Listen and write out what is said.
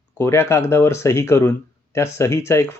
कोऱ्या कागदावर सही करून त्या सहीचा एक.